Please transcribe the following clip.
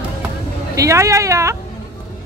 Ja.